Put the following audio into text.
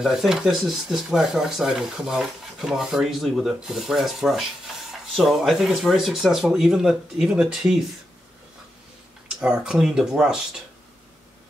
I think this black oxide will come off very easily with a brass brush. So I think it's very successful. Even the teeth are cleaned of rust.